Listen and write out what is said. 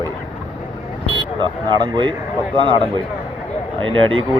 ഇതാ നാടൻ കോഴി, പക്കാ നാടൻ കോഴി. അതിന്റെ അടിയിൽ കൂടി.